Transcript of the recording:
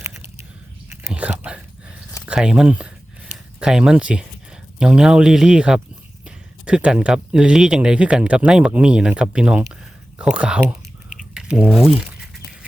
นี่ครับ ไข่มันสิเงาๆลี่ๆครับ คือกันกับลี่จังใดคือกันกับในบักมี่นั่นครับพี่น้อง ขาวๆโอ้ย